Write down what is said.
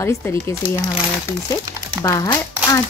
और इस तरीके से यह हमारा टी सेट बाहर आ।